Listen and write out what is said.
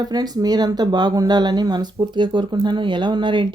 Friends, మీరంతా బాగుండాలని మనస్ఫూర్తిగా కోరుకుంటున్నాను. ఎలా ఉన్నారేంటి?